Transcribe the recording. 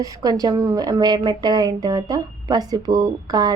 కొంచెం మెత్తగా అయిన తర్వాత పసుపు, కారం.